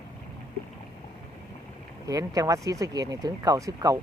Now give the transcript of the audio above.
เห็นจังหวัดศรีสะเกษนี่ถึง99